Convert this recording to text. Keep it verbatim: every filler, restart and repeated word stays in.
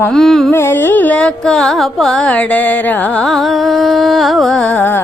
మమ్మెల్ల కాపాడరావా.